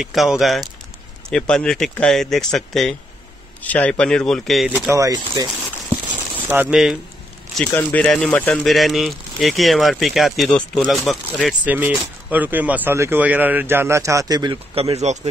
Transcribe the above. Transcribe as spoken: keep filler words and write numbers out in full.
टिक्का हो गया, ये पनीर टिक्का है, देख सकते हैं शाही पनीर बोल के लिखा हुआ है इस पे। बाद में चिकन बिरयानी, मटन बिरयानी एक ही M R P के आती है दोस्तों, लगभग रेट सेम ही। और कोई मसाले के वगैरह रेट जानना चाहते हैं बिल्कुल कमेंट बॉक्स में।